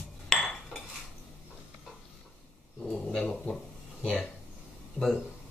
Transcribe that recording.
ใบมะกรูดเหี่ยเบอร์